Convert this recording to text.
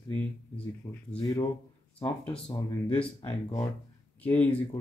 3 is equal to 0. So after solving this, I got k is equal